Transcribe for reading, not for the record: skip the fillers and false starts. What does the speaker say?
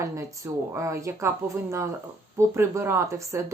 Яка повинна поприбирати все.